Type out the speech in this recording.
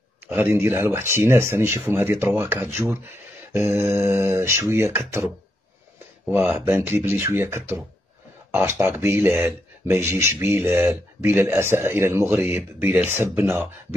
غادي نديرها لواحد شي ناس راني نشوفهم هادي 3 4 jours شوية كثروا، واه بانت لي بلي شوية كثروا. هاشتاغ بلال ما يجيش بلال، بلال اساء إلى المغرب، بلال سبنا.